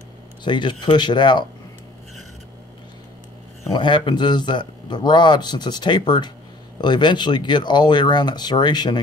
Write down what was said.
So you just push it out. And what happens is that the rod, since it's tapered, it'll eventually get all the way around that serration.